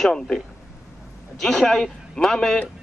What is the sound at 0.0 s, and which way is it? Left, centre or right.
Speech, centre.